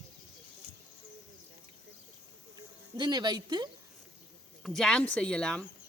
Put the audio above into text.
இதனை வைத்து ஜாம் செய்யலாம்.